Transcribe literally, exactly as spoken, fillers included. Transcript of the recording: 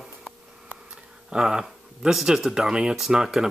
Uh, this is just a dummy. It's not gonna